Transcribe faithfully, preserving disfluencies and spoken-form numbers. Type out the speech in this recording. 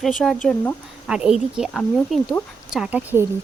Fresh হওয়ার জন্য। আর এইদিকে আমিও কিন্তু চাটা খেয়ে নিচ্ছি।